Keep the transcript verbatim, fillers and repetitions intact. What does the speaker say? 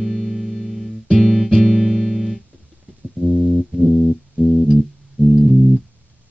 (no speech)